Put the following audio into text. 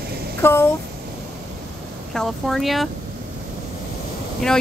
Cove, California. You know,